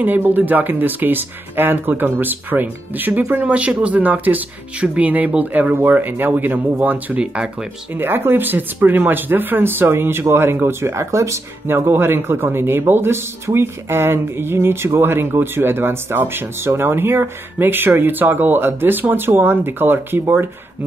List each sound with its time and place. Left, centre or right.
0.0 s speech: right
7.9 s speech: right
11.6 s speech: right